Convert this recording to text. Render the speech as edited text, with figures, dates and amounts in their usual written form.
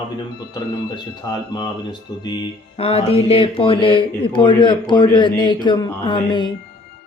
പിതാവിനും പുത്രനും പരിശുദ്ധാത്മാവിനും സ്തുതി. ആദിയിലെ പോലെ ഇപ്പോഴും എപ്പോഴും എന്നേക്കും. ആമേൻ.